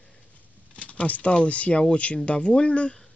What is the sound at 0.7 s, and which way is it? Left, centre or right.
Speech, left.